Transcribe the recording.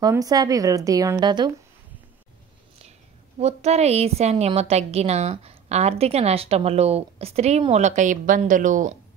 వంశాభివృద్ధి ఉండదు. ఉత్తర ఈశాన్యము తగ్గిన ఆర్థిక నష్టములు, స్త్రీ మూలక ఇబ్బందులు.